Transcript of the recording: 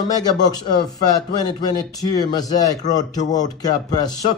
Megabox of 2022 Mosaic Road to World Cup.